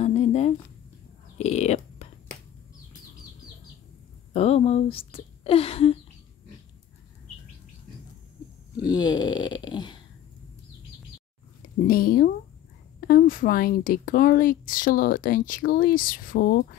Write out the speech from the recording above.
In there. Yep. Almost. Yeah. Now I'm frying the garlic, shallot and chilies for